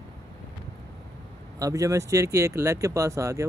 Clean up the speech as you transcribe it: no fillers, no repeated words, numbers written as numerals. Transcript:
अब जब मैं इस चेयर की एक लेग के पास आ गया।